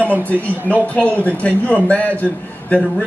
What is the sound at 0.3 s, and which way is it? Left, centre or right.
A man's voice, centre.